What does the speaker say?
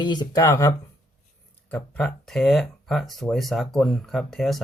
ที่ 29 ครับ กับพระแท้พระสวยสากลครับแท้ส